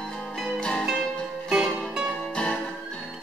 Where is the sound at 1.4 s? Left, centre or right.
Centre.